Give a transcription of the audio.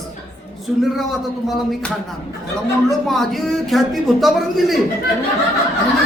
सुनीलराव, आता तुम्हाला मी खाणार. मला म्हणलो, माझी ख्याती भूतापर्यंत गेली. आणि